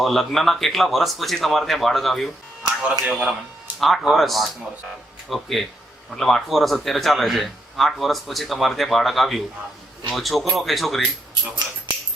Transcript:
લગ્નના કેટલા વર્ષ પછી તમારે ત્યાં બાળક આવ્યું? 8 વર્ષ જેવો ખરા મને. 8 વર્ષ? 8 વર્ષ. ઓકે, મતલબ 8 વર્ષ અત્યારે ચાલે છે. 8 વર્ષ પછી તમારે ત્યાં બાળક આવ્યું. હા. તો છોકરો કે છોકરી? છોકરો છે.